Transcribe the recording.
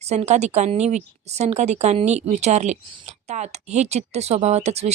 सनकादिकांनी विचारले, तात, हे चित्त स्वभावतःच.